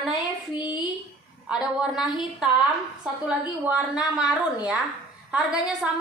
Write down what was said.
Navy, ada warna hitam, satu lagi warna marun ya. Harganya sama.